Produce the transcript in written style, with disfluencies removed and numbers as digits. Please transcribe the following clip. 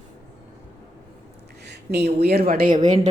நீ உயர்வடைய வேண்டும்.